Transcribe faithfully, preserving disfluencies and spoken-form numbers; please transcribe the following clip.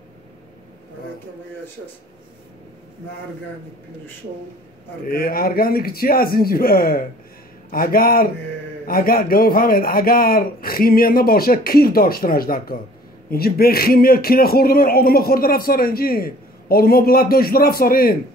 Поэтому я сейчас на органик перешел. Органик чи аст инҷа? Агар агар фаҳмед, агар химия набоша, кир доштанаш дар кор. Инҷи бе химия кира хӯрда, одама хӯрда рафт сара инҷи. Одама блатной шуда рафт сарин.